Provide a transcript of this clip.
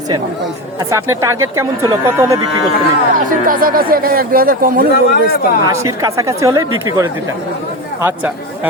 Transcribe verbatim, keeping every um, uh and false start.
আচ্ছা, আপনার টার্গেট কেমন ছিল, কত হলে বিক্রি করতেন এটা? আশির কাছাকাছি, এক এক দুই হাজার কম হলে গরু বেচতাম। আশির কাছাকাছি হলে বিক্রি করে দিতেন। আচ্ছা।